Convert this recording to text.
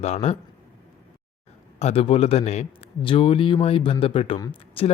അതുപോലെ തന്നെ ജോലിയുമായി ബന്ധപ്പെട്ടും ചില